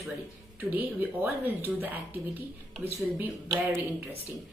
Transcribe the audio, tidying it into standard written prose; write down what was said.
Today we all will do the activity which will be very interesting.